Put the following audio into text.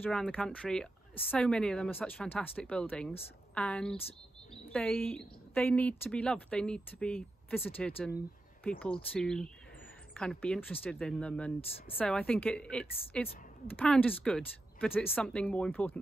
Around the country, so many of them are such fantastic buildings, and they need to be loved, they need to be visited and people to kind of be interested in them. And so I think it's the pound is good, but it's something more important.